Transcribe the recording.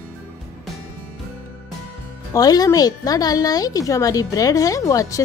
oil हमें इतना डालना है कि जो हमारी ब्रेड है वो अच्छे